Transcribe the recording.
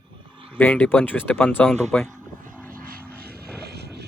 भेंडी 25 ते 55 रुपये.